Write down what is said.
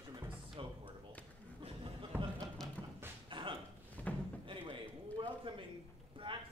Instrument is so portable. Anyway, welcoming back.